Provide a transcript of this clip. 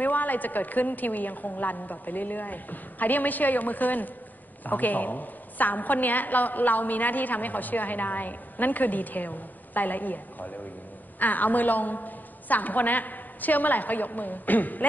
ไม่ว่าอะไรจะเกิดขึ้นทีวียังคง run แบบไปเรื่อยๆ ใครที่ยังไม่เชื่อยกมือขึ้น โอเคสามคนเนี้ยเรามีหน้าที่ทำให้เขาเชื่อให้ได้ นั่นคือ detail รายละเอียด ขอเร็วอีกนิดนึง อ่ะเอามือลงสามคนนะเชื่อเมื่อไหร่เขายกมือ